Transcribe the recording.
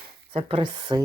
Це приси.